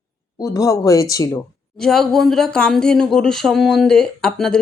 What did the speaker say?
উদ্ভব হয়েছিল। যাই হোক বন্ধুরা, কামধেনু গরুর সম্বন্ধে আপনাদের।